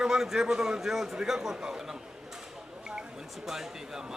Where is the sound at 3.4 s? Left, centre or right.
Centre.